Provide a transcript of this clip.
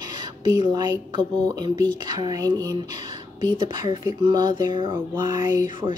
Be likable and be kind and be the perfect mother or wife or